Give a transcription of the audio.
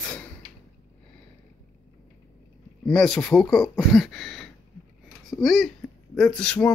Mess of hookup. See, that is one.